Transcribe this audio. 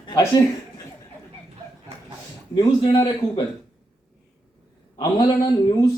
असे न्यूज देणारे खूप आहेत. आम्हाला ना न्यूज.